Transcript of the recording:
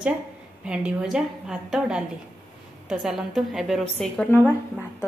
ଭେଣ୍ଡି ଭଜା, ଭାତ, ଡାଲି। ତ ଚାଲନ୍ତୁ ଏବେ ରୋଷେଇ କରିନେବା। ଭାତ।